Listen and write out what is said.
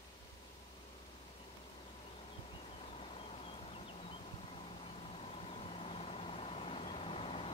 (no speech)